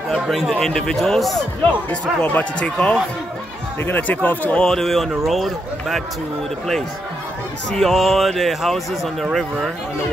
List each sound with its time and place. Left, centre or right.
0.1 s a man's voice: centre
1.9 s speech: left
3.8 s speech: left
4.6 s speech: centre
7.7 s speech: centre